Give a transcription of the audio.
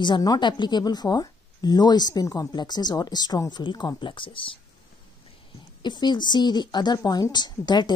These are not applicable for low spin complexes or strong field complexes. If we see the other point, that